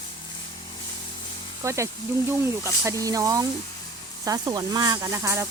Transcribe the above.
ก็จะยุ่งๆอยู่กับคดีน้อง สาส่วนมากอะนะคะแล้ว